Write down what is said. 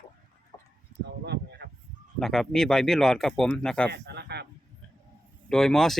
เอารอบเลยครับ นะครับ มีใบมีหลอดครับผมนะครับ แค่สารคาม โดยหมอ